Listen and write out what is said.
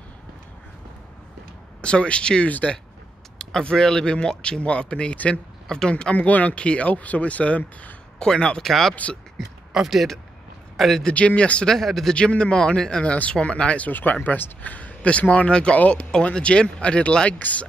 So it's Tuesday. I've really been watching what I've been eating. I'm going on keto, so it's cutting out the carbs. I did the gym yesterday. I did the gym in the morning and then I swam at night, so I was quite impressed. This morning I got up, I went to the gym, I did legs.